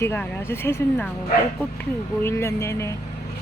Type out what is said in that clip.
지가 알아서 새순 나오고 꽃 피우고 1년 내내.